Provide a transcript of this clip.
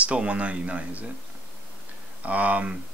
Still 199, is it?